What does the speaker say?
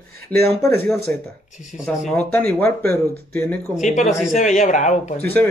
Le da un parecido al Z. O sea, no tan igual, pero tiene como un Sí, pero sí se aire. Veía bravo, pues, ¿no? Sí Se.